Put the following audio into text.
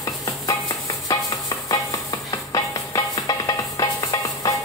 (no speech)